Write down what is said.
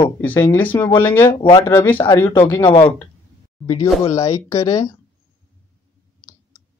इसे इंग्लिश में बोलेंगे what rubbish are you talking about. Video को लाइक करें।